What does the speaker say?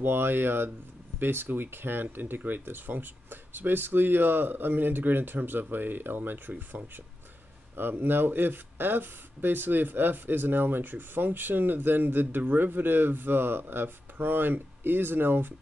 Why basically we can't integrate this function. So basically, I mean integrate in terms of a elementary function. Now if f is an elementary function, then the derivative f prime is an